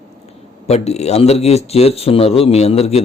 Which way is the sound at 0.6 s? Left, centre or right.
Left.